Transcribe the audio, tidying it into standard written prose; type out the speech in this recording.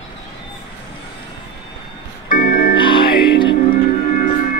Hide.